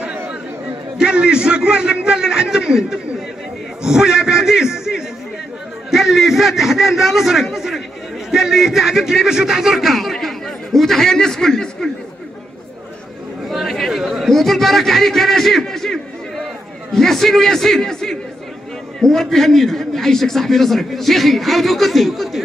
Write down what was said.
قال لي الجاكوار المدلل عند امه خويا باديس، قال لي فاتح داندا الأزرق، قال لي تاع بكري مش تاع دركا، وتحيا الناس كل، وبالبركه عليك يا نجيب ياسين وياسين، وربي يهنينا. يعيشك صاحبي الأزرق. شيخي عاود وكنتي.